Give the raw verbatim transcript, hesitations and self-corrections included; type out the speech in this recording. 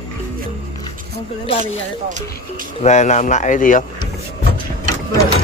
Không, cứ lấy ba đi ra to. Về làm lại cái gì không?